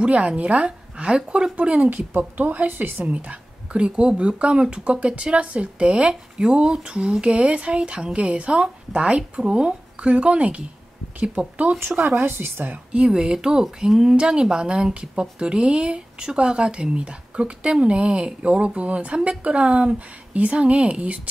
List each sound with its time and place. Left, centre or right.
0.0 s a woman's voice: right
3.1 s speech: right
12.2 s a woman's voice: right
12.9 s speech: centre